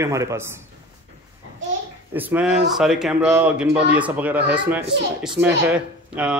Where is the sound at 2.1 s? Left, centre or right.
Centre.